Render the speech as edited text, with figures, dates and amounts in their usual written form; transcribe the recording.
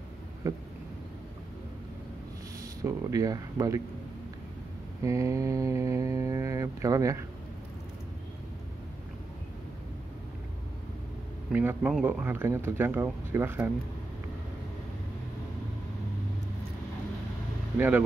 Tuh dia balik. Jalan ya. Minat monggo, harganya terjangkau, silahkan. Ini ada.